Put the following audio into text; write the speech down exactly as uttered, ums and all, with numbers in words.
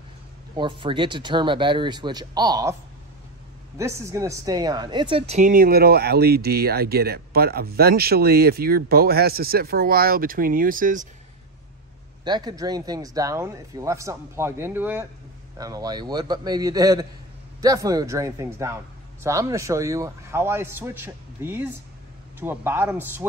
or forget to turn my battery switch off, this is gonna stay on. It's a teeny little L E D, I get it. But eventually, if your boat has to sit for a while between uses, that could drain things down. If you left something plugged into it, I don't know why you would, but maybe you did, definitely would drain things down. So I'm gonna show you how I switch these to a bottom switch.